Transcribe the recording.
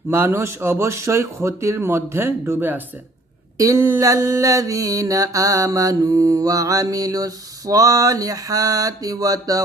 মানুষ অবশ্যই ক্ষতির মধ্যে ডুবে আছে। ইল্লাল্লাযীনা আমানু ওয়া আমিলুস সালিহাতি ওয়া।